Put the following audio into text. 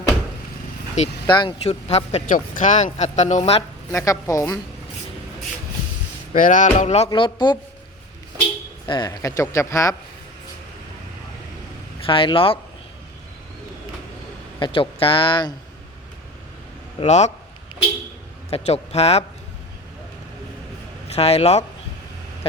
ติดตั้งชุดพับกระจกข้างอัตโนมัตินะครับผม เวลาเราล็อกรถปุ๊บ กระจกจะพับ คลายล็อก กระจกกลาง ล็อก กระจกพับ คลายล็อก